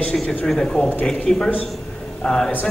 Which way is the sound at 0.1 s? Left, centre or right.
Centre.